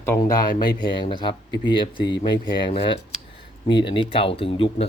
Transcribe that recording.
ต้องได้ไม่แพงนะครับพี่พี่ FC ไม่แพงนะฮะ มีดอันนี้เก่าถึงยุคนะ